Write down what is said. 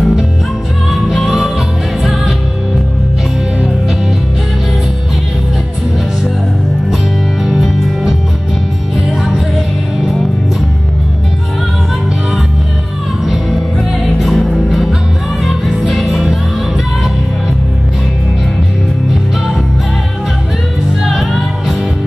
I try all the time in this institution. And I pray, oh, I pray, I pray every single day for revolution.